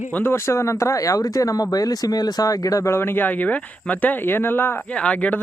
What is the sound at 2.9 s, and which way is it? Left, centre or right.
Speech, left.